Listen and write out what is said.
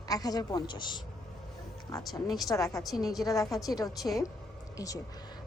1050। আচ্ছা, নেক্সটটা দেখাচ্ছি। নেক্সট যেটা দেখাচ্ছি এটা হচ্ছে এই যে।